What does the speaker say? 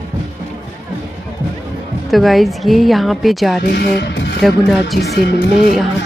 तो गाइज़ ये यहाँ पे जा रहे हैं रघुनाथ जी से मिलने। यहाँ।